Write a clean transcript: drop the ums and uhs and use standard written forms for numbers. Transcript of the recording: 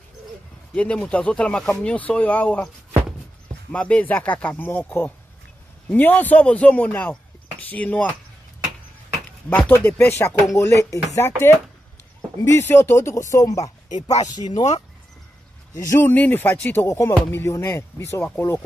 Ye nde moto azotala makambo nyonso oyo awa. Mabe eza kaka moko, nyonso oyo bozomona awa, chinois. Bateau de pêche ya congolais eza te. Mbisi oyo touti kosomba epa chinois. Jour nini Fatshi tokokóma bamillionnaire biso bakolo?